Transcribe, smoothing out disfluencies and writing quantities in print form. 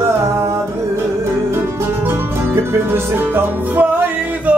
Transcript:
Que pena ser tão vaidoso.